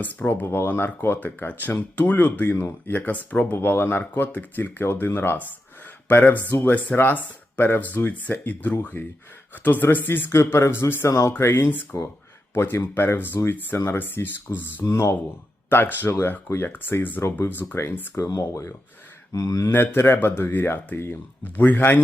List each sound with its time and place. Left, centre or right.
0.0 s speech: left
3.0 s speech: left
11.9 s speech: left
12.5 s speech: left
18.3 s speech: left
19.7 s speech: left